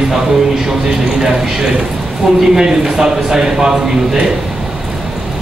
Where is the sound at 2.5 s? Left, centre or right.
Right.